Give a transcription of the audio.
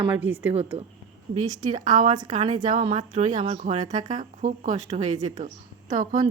আমার ভিজতে হতো। বৃষ্টির আওয়াজ কানে যাওয়া মাত্রই আমার ঘরে থাকা খুব কষ্ট হয়ে যেত। তখন।